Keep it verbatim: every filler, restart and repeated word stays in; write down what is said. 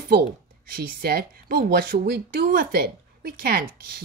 She said, but what should we do with it? We can't keep.